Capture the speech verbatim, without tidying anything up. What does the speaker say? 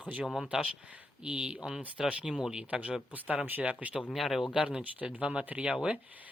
Chodzi o montaż i on strasznie muli, także postaram się jakoś to w miarę ogarnąć te dwa materiały.